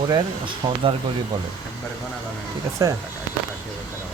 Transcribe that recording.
সর্দারগড়ি বলে, ঠিক আছে।